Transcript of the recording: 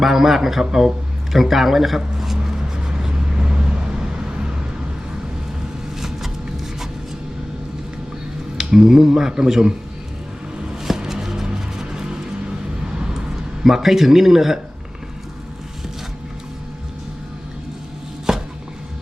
บางมากนะครับ เอากลางๆไว้นะครับ หมูนุ่มมากท่านผู้ชม หมักให้ถึงนิดนึงนะครับ